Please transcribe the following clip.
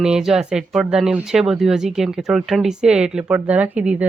ને જો આ સાઈડ પડદા ને એવું છે બધું હજી, કેમ કે થોડીક ઠંડી છે એટલે પડદા રાખી દીધા.